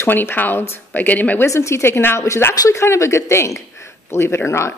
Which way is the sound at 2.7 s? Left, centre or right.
Left.